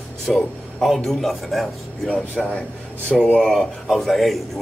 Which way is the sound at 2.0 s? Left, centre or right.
Left.